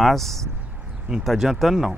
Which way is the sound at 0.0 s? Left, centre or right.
Centre.